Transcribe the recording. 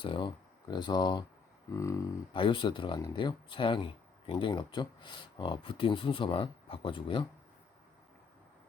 그래서 바이오스에 들어갔는데요. 사양이 굉장히 높죠. 부팅 순서만 바꿔주고요.